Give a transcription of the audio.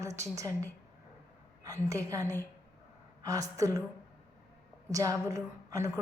ఆలోచించండి. అంతేకాని ఆస్తులు, జాబులు.